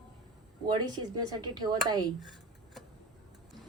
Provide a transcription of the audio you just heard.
वडी शिजण्यासाठी ठेवत आहे.